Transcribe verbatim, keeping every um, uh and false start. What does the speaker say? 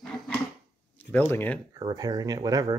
building it or repairing it, whatever.